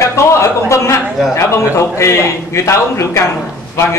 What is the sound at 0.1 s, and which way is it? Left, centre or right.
A man's voice, left.